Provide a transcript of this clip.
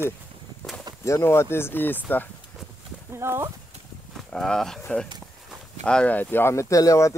You know what is Easter? No. Alright, you want me to tell you what